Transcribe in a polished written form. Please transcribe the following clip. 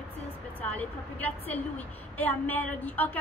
Speciale, proprio grazie a lui e a Melody ho capito.